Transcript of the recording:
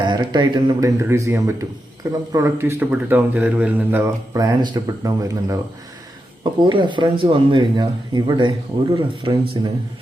ഡയറക്റ്റായിട്ട് തന്നെ ഇവിടെ ഇൻട്രൊഡ്യൂസ് ചെയ്യാൻ പറ്റും. കാരണം പ്രൊഡക്റ്റ് ഇഷ്ടപ്പെട്ടിട്ടാവും ചിലർ വരുന്നുണ്ടാവുക, പ്ലാൻ ഇഷ്ടപ്പെട്ടിട്ടാവും വരുന്നുണ്ടാവുക. അപ്പോൾ ഒരു റെഫറൻസ് വന്നു കഴിഞ്ഞാൽ ഇവിടെ ഒരു റെഫറൻസിന്